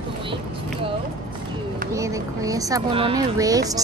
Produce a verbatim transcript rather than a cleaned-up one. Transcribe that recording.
ये देखो, ये सब उन्होंने वेस्ट।